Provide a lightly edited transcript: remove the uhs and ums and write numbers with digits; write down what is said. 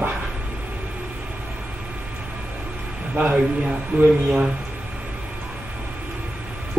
Ha. Aba ha wia na wamia.